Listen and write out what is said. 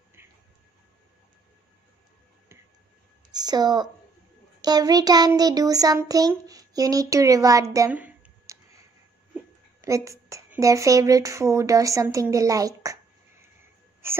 So every time they do something, you need to reward them with their favorite food or something they like.